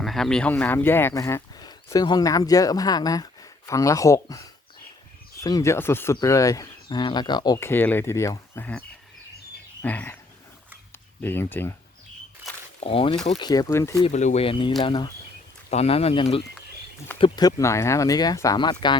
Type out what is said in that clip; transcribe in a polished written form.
นะฮะมีห้องน้ำแยกนะฮะ ซึ่งห้องน้ำเยอะมากนะฝั่งละ6ซึ่งเยอะสุดๆไปเลยนะฮะแล้วก็โอเคเลยทีเดียวนะฮะ แหมดีจริงๆ อ๋อ นี่เขาเคลียร์พื้นที่บริเวณนี้แล้วเนาะ ตอนนั้นมันยัง ทึบๆหน่อยนะฮะ ตอนนี้ก็สามารถกาง